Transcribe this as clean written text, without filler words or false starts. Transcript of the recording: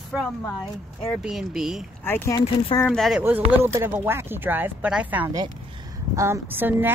From my Airbnb, I can confirm that it was a little bit of a wacky drive, but I found it. So